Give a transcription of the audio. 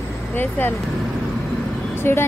వేశాను. చూడండి.